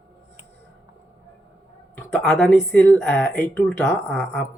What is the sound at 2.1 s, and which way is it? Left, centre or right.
A woman's voice, centre.